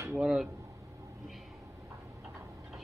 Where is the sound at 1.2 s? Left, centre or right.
Centre.